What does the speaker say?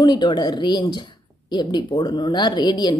யூனிட்டோட range எப்படி போடணும்னா radian.